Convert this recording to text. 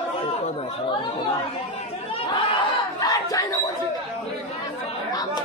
চাই না বলছি।